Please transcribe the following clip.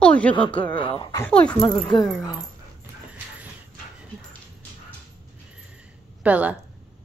Oh, you're a good girl. Oh, you're my good girl. Bella.